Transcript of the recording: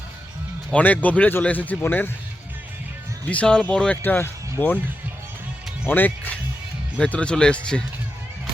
অনেক গভীরে চলে এসেছি বনের, বিশাল বড় একটা বন, অনেক ভেতরে চলে এসেছি।